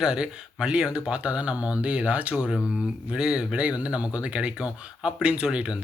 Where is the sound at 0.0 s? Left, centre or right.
Centre.